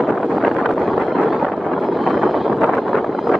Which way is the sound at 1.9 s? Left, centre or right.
Centre.